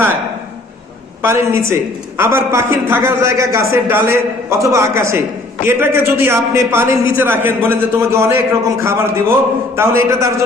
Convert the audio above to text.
পানির নিচে। আবার পাখির থাকার জায়গা গাছের ডালে অথবা আকাশে। এটাকে যদি আপনি পানির নিচে রাখেন, বলেন যে তোমাকে অনেক রকম খাবার দিব, তাহলে এটা তার জন্য।